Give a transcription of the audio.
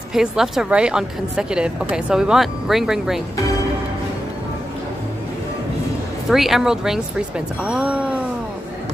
Pays left to right on consecutive. Okay, so we want ring, ring, ring. 3 emerald rings, free spins. Oh.